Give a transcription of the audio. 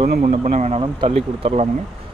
வந்து முன்ன பின்ன வேணாலும் தள்ளி கொடுத்துர்லாமுங்க.